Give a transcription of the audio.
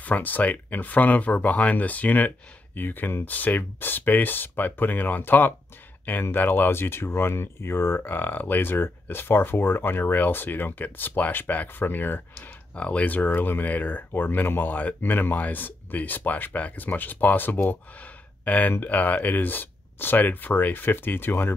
Front sight in front of or behind this unit. You can save space by putting it on top, and that allows you to run your laser as far forward on your rail so you don't get splashback from your laser or illuminator, or minimize the splashback as much as possible. And it is sighted for a 50 200